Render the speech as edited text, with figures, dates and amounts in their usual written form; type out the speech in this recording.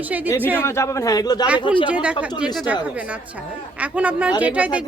এই ভিডিও যা পাবেন, হ্যাঁ, এগুলো যা এখন দেখাচ্ছি এখন সব 40 টাকা যেটা দেখাবেন। আচ্ছা, এখন আপনারা যেটাই।